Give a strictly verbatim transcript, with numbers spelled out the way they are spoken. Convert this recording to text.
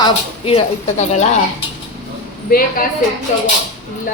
ಇಟ್ಟಕ್ಕಾಗಲ್ಲ. ಬೇಕಾ ಸೆಟ್ ತಗೋ, ಇಲ್ಲ.